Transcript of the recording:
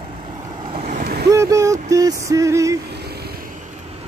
We built this city.